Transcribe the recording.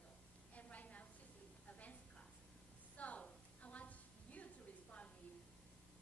And right now she's in advanced class. So I want you to respond me.